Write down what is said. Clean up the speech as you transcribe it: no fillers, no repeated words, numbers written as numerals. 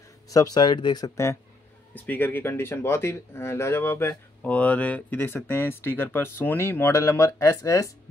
सब साइड देख सकते हैं। स्पीकर की कंडीशन बहुत ही लाजवाब है। और ये देख सकते हैं स्टिकर पर सोनी model number SS।